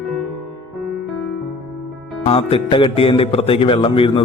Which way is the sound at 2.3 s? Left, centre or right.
Left.